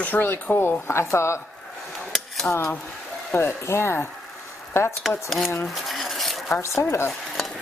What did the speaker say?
Was really cool, I thought. But yeah, that's what's in our soda.